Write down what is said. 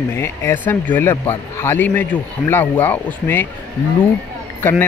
में SM jeweller पर हाल ही में जो हमला हुआ उसमें लूट करने।